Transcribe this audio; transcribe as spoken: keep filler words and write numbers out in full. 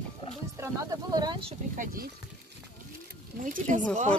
Быстро, надо было раньше приходить. Мы тебя звали.